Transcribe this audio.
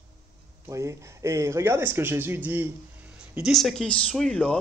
Voyez? Et regardez ce que Jésus dit. Il dit ce qui souille l'homme.